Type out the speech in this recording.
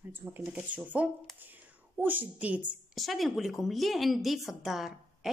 هانتوما كما كتشوفوا. وشديت، اش غادي نقول لكم اللي عندي في الدار.